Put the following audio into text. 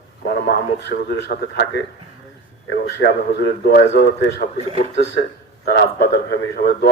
মাওলানা মাহমুদ সে হুজুরের সাথে থাকে এবং সে আমার হুজুরের দোয়া ইজাজতে সবকিছু করতেছে। তার আব্বা, তার ফ্যামিলি সবাই দোয়া।